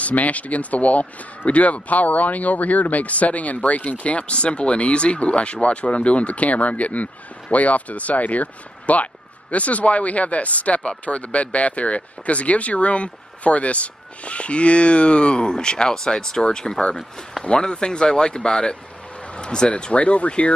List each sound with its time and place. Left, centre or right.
0.0 s speech: left
16.9 s speech: centre
17.5 s speech: left